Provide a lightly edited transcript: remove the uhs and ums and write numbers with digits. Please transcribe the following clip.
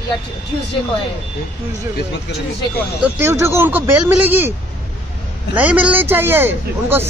या ट्यूसडे को है। ट्यूसडे को है। तो ट्यूसडे को उनको बेल मिलेगी? नहीं मिलनी चाहिए उनको।